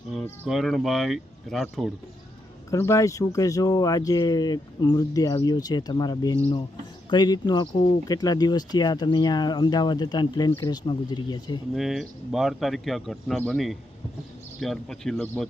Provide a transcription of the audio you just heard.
કરણભાઈ રાઠોડ. કરણભાઈ, શું કહેશો, આજે મૃતદેહ આવ્યો છે તમારા બેનનો, કઈ રીતનું આખું, કેટલા દિવસથી આ તમે અહીંયા અમદાવાદ હતા અને પ્લેન ક્રેશમાં ગુજરી ગયા છે? અને 12 તારીખે આ ઘટના બની ત્યાર પછી લગભગ